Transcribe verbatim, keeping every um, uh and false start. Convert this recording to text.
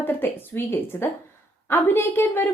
കഥാപാത്രത്തെ സ്വീകരിച്ചത്. അഭിനയിക്കാൻ വരും.